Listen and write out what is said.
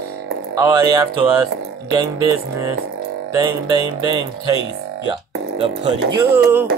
Already after us, gang business, bang, bang, bang, taste, yeah. They'll put you.